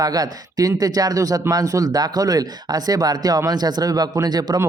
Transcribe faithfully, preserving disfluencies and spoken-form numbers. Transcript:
भागात तीन ते चार दिवसात मान्सून दाखल होईल, असे भारतीय हवामानशास्त्र विभाग पुणेचे प्रमुख.